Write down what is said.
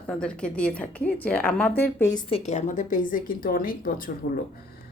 আপনাদেরকে দিয়ে থাকি যে আমাদের পেজ থেকে, আমাদের পেজে কিন্তু অনেক বছর হলো।